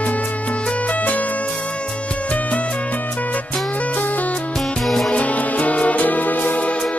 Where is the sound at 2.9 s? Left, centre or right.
Left.